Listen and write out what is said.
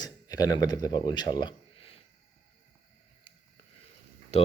এখানে আমরা দেখতে পারবো ইনশাআল্লাহ। তো।